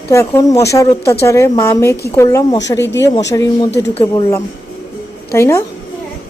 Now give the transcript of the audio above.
তো এখন মশার অত্যাচারে মা মেয়ে কী করলাম, মশারি দিয়ে মশারির মধ্যে ঢুকে পড়লাম, তাই না?